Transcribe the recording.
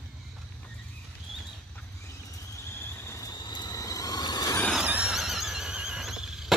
(no speech)